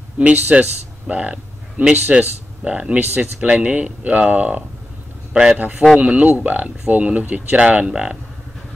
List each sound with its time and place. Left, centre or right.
0.2 s speech: right
5.3 s a man's voice: centre
5.6 s speech: right